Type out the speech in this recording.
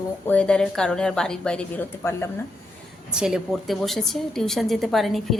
ওয়েদারের কারণে আর বাড়ির বাইরে বেরোতে পারলাম না। ছেলে পড়তে বসেছে, টিউশন যেতে পারেনি, ফিরে।